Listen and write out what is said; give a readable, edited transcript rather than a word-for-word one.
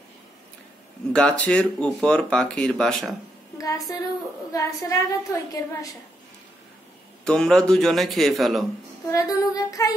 গাছের উপর পাখির বাসা। গাছের আগা থইকের বাসা। তোমরা দুজনে খেয়ে ফেলো। তোরা দুনুকে খাই।